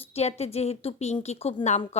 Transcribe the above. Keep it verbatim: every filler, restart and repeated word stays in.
কুষ্টিয়াতে যেহেতু পিঙ্কি খুব নাম।